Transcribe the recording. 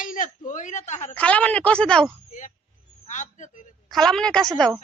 খালামণির কাছে দাও, খালামণির কাছে দাও।